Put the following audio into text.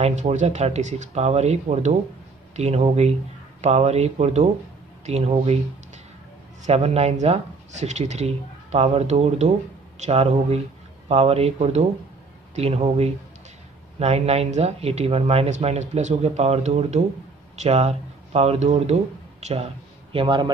9 4 ज़ा 36, पावर 1 और 2 3 हो गई, पावर 1 और 2 3 हो गई। 7 9 ज़ा 63, पावर 2 और 2 4 हो गई, पावर 1 और 2 3 हो गई। 9 9 ज़ा 81, minus minus plus हो गया, पावर 2 और 2 4, पावर 2 और 2 4। ये हमारा।